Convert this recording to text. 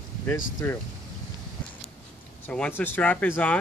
this through. So once the strap is on,